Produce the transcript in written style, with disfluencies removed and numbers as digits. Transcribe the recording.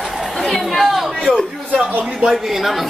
Yo, you was an ugly boy being that.